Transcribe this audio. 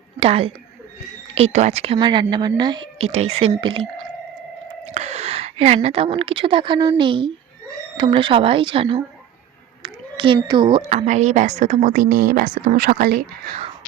ডাল। এই তো আজকে আমার রান্নাবান্না এটাই সিম্পলি। রান্না তেমন কিছু দেখানো নেই, তোমরা সবাই জানো, কিন্তু আমার এই ব্যস্ততম দিনে, ব্যস্ততম সকালে।